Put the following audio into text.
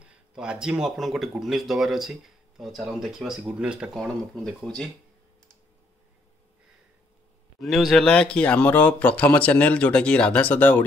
ତ ଆଜି ମୁଁ ଆପଣଙ୍କୁ ଗୋଟେ ଗୁଡ୍ ନ୍ୟୁଜ୍ ଦେବାର ଅଛି। ତ ଚାଲନ୍ତୁ ଦେଖିବା ସେ ଗୁଡ୍ ନ୍ୟୁଜ୍ଟା କ'ଣ, ମୁଁ ଆପଣଙ୍କୁ ଦେଖାଉଛି। ଗୁଡ୍ ନ୍ୟୁଜ୍ ହେଲା କି ଆମର ପ୍ରଥମ ଚ୍ୟାନେଲ୍ ଯେଉଁଟାକି ରାଧା ସଦା।